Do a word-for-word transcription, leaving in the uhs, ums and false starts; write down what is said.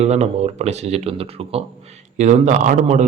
தான் நம்ம விற்பனை செஞ்சுட்டு வந்துட்டுருக்கோம். இது வந்து ஆடு மாடு.